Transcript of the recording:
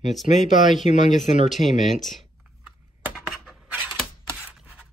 It's made by Humongous Entertainment.